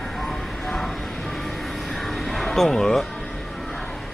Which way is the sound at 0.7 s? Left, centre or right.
Centre.